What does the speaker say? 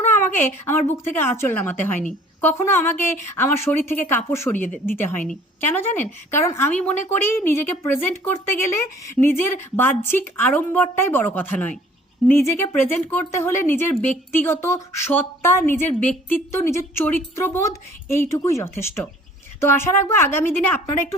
আমাকে আমার বুক থেকে আঁচল নামাতে হয়নি, কখনো আমাকে আমার শরীর থেকে কাপড় সরিয়ে দিতে হয়নি। কেন জানেন? কারণ আমি মনে করি নিজেকে প্রেজেন্ট করতে গেলে নিজের বাহ্যিক আড়ম্বরটাই বড় কথা নয়। নিজেকে প্রেজেন্ট করতে হলে নিজের ব্যক্তিগত সত্তা, নিজের ব্যক্তিত্ব, নিজের চরিত্রবোধ, এইটুকুই যথেষ্ট। তো আশা রাখবো আগামী দিনে আপনারা একটু